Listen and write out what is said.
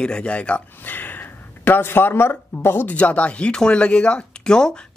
रह जाएगा। ट्रांसफार्मर बहुत ज़्यादा हीट होने लगेगा। क्यों?